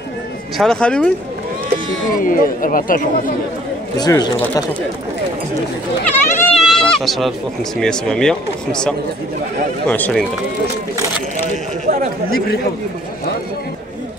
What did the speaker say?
شحال خالوي؟ سيدي 14 500. زوج 14 14500 725 درهم.